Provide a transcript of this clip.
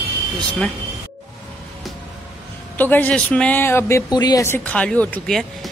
इसमें। तो गाइस इसमें अब ये पूरी ऐसे खाली हो चुकी है।